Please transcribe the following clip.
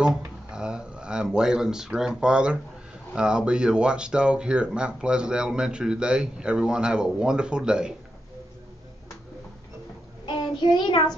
I'm Waylon's grandfather. I'll be your watchdog here at Mount Pleasant Elementary today. Everyone have a wonderful day. And here are the announcements.